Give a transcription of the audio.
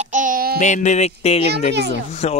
Ben bebek değilim de kızım.